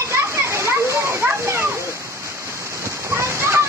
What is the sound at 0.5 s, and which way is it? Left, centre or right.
Splash, right.